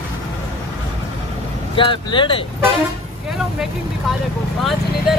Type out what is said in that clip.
क्या प्लेट है? कह रहा हूँ मेकिंग दिखा दे। पाँच इधर।